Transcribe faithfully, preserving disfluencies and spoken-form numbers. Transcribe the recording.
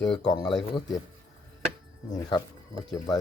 จอกล่องอะไรเขาก็เก็บ นี่ครับก็เก็บไว้